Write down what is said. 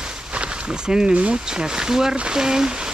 Deseenme mucha suerte.